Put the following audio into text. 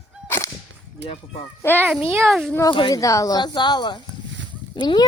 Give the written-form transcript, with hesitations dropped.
Я попав. Мені аж ногу віддало. Казала. Мені.